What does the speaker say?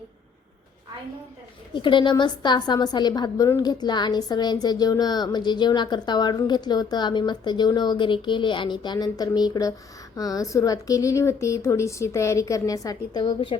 इकडे ना मस्त असा मसाले भात बनवून घेतला आणि सगळ्यांचं जेवण म्हणजे जेवणाकरता वाढून घेतलं होतं. आम्ही मस्त जेवणं वगैरे केले आणि त्यानंतर मी इकडं सुरुवात केलेली होती थोडीशी तयारी करण्यासाठी. तर बघू शकता.